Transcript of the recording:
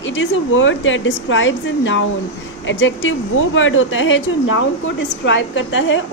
It is a word that describes a noun. Adjective वो word होता है जो नाउन को डिस्क्राइब करता है।